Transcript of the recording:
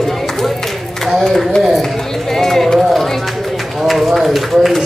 Amen. All right. All right. Praise.